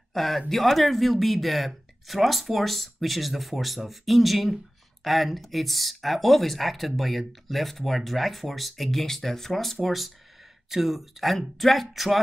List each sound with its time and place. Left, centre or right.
0.1 s speech: centre